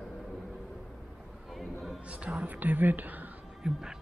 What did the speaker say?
Star of David.